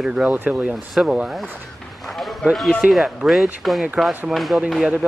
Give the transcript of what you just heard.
Relatively uncivilized. But you see that bridge going across from one building to the other building?